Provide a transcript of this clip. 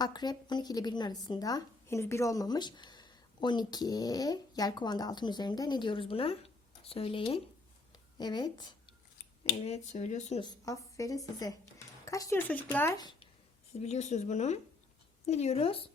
Akrep 12 ile 1'in arasında. Henüz 1 olmamış. 12 yelkovan da altın üzerinde. Ne diyoruz buna? Söyleyin. Evet. Evet, söylüyorsunuz. Aferin size. Kaç diyoruz çocuklar? Siz biliyorsunuz bunu. Ne diyoruz?